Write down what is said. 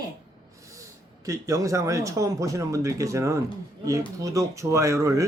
그 영상을 처음 보시는 분들께서는 이 구독, 좋아요를.